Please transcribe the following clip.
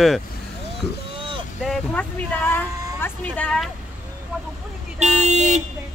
네, 고맙습니다. 고맙습니다. 덕분입니다. 네.